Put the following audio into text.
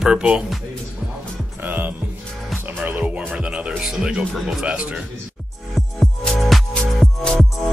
Purple. Some are a little warmer than others, so they go purple faster.